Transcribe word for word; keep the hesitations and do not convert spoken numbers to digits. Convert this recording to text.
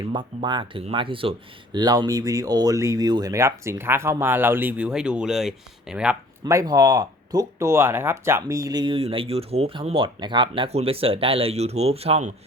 มาก ๆ ถึงมากที่สุด เรามีวิดีโอรีวิวเห็นไหมครับ สินค้าเข้ามาเรารีวิวให้ดูเลยเห็นไหมครับ ไม่พอทุกตัวนะครับจะมีรีวิวอยู่ใน YouTube ทั้งหมดนะครับนะคุณไป search ได้เลย YouTube ช่อง